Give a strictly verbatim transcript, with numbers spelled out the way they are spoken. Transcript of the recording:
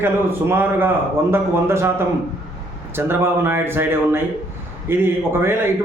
సుమారుగా వందకు వంద శాతం చంద్రబాబు నాయుడు సైడే ఉన్నాయి. ఇది ఒకవేళ ఇటు.